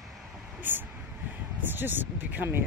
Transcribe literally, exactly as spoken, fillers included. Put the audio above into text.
It's, it's just becoming.